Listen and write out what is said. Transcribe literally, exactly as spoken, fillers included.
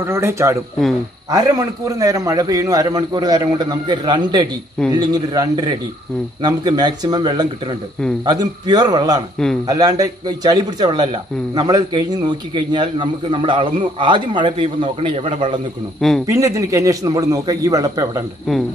അവിടെ ചാടും. അരമണിക്കൂർ നേരം മഴ പെയ്യണു, അരമണിക്കൂർ നേരം കൊണ്ട് നമുക്ക് രണ്ടടി ഇല്ലെങ്കിൽ രണ്ടരടി നമുക്ക് മാക്സിമം വെള്ളം കിട്ടുന്നുണ്ട്. അതും പ്യുവർ വെള്ളമാണ്, അല്ലാണ്ട് ഈ ചളി പിടിച്ച വെള്ളമല്ല. നമ്മളത് കഴിഞ്ഞ് നോക്കിക്കഴിഞ്ഞാൽ നമുക്ക് നമ്മൾ അളന്നു ആദ്യം മഴ പെയ്യുമ്പോൾ നോക്കണേ എവിടെ വെള്ളം നിൽക്കണു, പിന്നെ ഇതിന് കഴിഞ്ഞ ശേഷം നമ്മൾ നോക്കുക ഈ വെള്ളപ്പം എവിടെ ഉണ്ട്.